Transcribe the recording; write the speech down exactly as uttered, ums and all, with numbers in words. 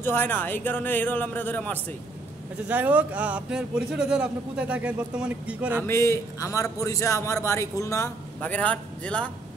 হয় না, এই কারণে হিরো আলমরে ধরে মারছে। আচ্ছা যাই হোক, আপনার পরিচয়টা দেন, আপনি কোথায় থাকেন, বর্তমানে কি করেন? আমি আমার পরিচয়, আমার বাড়ি খুলনা, বাগেরহাট জেলা।